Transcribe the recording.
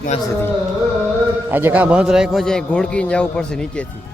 પાસેથી આજે કાં બંધ રાખ્યો છે, ઘોડકીને જવું પડશે નીચેથી.